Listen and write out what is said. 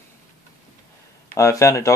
I found a dog.